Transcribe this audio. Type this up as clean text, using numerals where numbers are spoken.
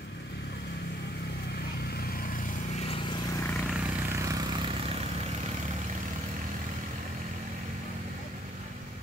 (no speech)